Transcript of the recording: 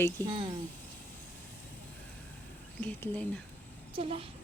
की. घेतलंय ना. चला.